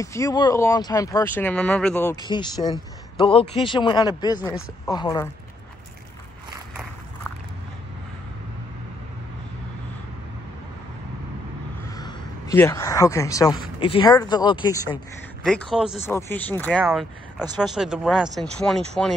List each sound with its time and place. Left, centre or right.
0.0 s speech: centre
11.9 s a sound: centre
13.7 s speech: centre
15.4 s speech: centre